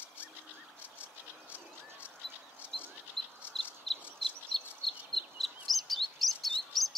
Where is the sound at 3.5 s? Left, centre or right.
Centre.